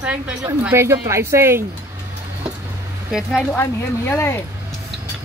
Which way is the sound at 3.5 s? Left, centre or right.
Left.